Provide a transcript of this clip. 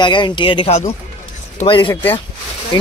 आ गया, इंटीरियर दिखा दूँ तो भाई देख सकते हैं।